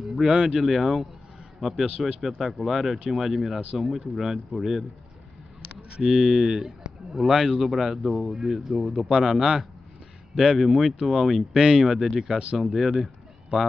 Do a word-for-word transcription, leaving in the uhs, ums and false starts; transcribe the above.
Grande leão, uma pessoa espetacular, eu tinha uma admiração muito grande por ele. E o Lions do, do, do, do Paraná deve muito ao empenho, à dedicação dele.